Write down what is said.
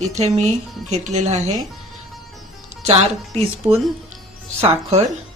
इथे मी घेतलेलं आहे 4 टीस्पून साखर.